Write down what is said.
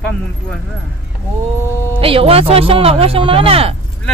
Ê, ua xô xong là ua xong nó nè.